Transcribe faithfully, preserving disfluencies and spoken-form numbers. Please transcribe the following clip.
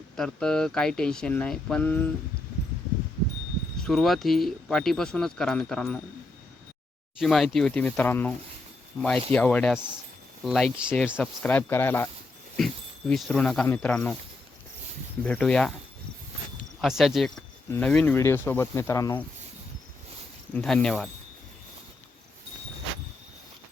तर तर काही टेन्शन नाही, पण सुरुवात ही पाठीपासूनच करा मित्रांनो. अशी माहिती होती मित्रांनो. माहिती आवडल्यास like, share, subscribe करायला विसरू नका मित्रांनो. भेटूया अशाच एक नवीन व्हिडिओसोबत मित्रांनो. धन्यवाद.